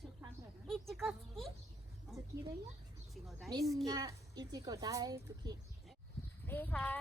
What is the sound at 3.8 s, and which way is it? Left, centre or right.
A child's voice, centre.